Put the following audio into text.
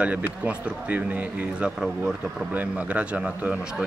Dalje biti konstruktivni i zapravo govoriti o problemima građana, to je ono što